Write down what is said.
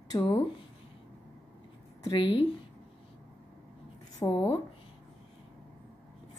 2, 3, 4.